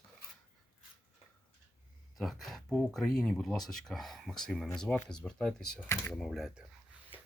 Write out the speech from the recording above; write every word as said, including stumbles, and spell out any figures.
Так, по Україні, будь ласочка, Максим мене звати, звертайтеся, замовляйте.